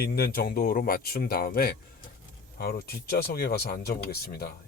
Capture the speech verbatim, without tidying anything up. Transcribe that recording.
있는 정도로 맞춘 다음에 바로 뒷좌석에 가서 앉아 보겠습니다.